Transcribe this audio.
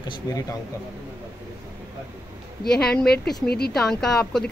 कश्मीरी टांका। ये हैंडमेड कश्मीरी टांका आपको।